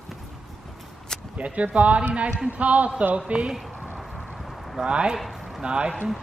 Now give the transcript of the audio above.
Get your body nice and tall, Sophie. Right? Nice and